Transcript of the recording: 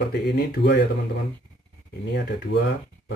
Seperti ini dua ya teman-teman. Ini ada dua.